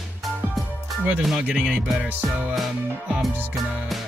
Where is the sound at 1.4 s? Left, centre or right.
Centre.